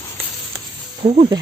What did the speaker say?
พูดไป